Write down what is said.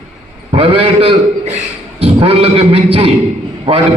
Private స్కూళ్ళకి మించి వాటి.